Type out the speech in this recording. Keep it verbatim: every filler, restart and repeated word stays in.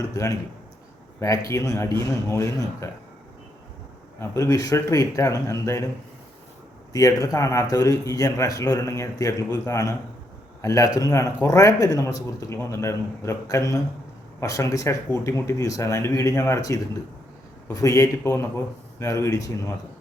എടുത്ത് കാണിക്കും, ബാക്കിൽ നിന്ന്, അടിയിൽ നിന്ന്, മുകളിൽ നിന്ന് ഒക്കെ. അപ്പോൾ ഒരു വിഷ്വൽ ട്രീറ്റാണ്. എന്തായാലും തിയേറ്ററിൽ കാണാത്തവർ ഈ ജനറേഷനിൽ വരുന്നുണ്ടെങ്കിൽ തിയേറ്ററിൽ പോയി കാണുക, അല്ലാത്തവരും കാണുക. കുറേ പേര് നമ്മുടെ സുഹൃത്തുക്കൾ വന്നിട്ടുണ്ടായിരുന്നു. ഇവരൊക്കെ ഇന്ന് വർഷങ്ങൾക്ക് ശേഷം കൂട്ടിമുട്ടി ദിവസമാണ്. അതിന്റെ വീഡിയോ ഞാൻ വേറെ ചെയ്തിട്ടുണ്ട്. ഇപ്പോൾ ഫ്രീ ആയിട്ട് ഇപ്പോൾ വന്നപ്പോൾ വേറെ വീഡിയോ ചെയ്യുന്നു മാത്രം.